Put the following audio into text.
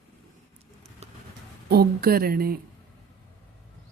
ಒಗ್ಗರಣೆ.